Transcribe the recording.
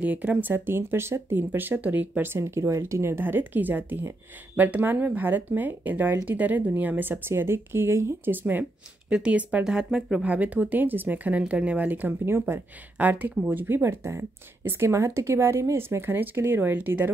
लिए क्रमशः 3%, 3% और 1% की रॉयल्टी निर्धारित की जाती है। वर्तमान में भारत में रॉयल्टी दरें दुनिया में सबसे अधिक की गई हैं, जिसमें प्रतिस्पर्धात्मक प्रभावित होते हैं, जिसमें खनन करने वाली कंपनियों पर आर्थिक बोझ भी बढ़ता है। इसके महत्व के बारे में, इसमें खनिज के लिए रॉयल्टी दरों।